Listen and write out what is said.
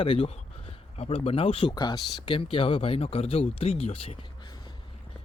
રહેજો, આપણે બનાવશું ખાસ, કેમ કે હવે ભાઈનો કરજો ઉતરી ગયો છે.